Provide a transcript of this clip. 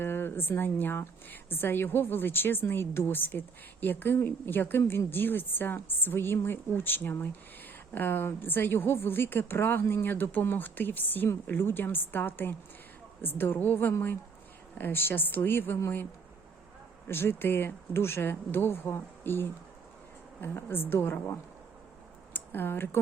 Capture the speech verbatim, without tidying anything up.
Знання, за його величезний досвід, яким, яким він ділиться своїми учнями, за його велике прагнення допомогти всім людям стати здоровими, щасливими, жити дуже довго і здорово.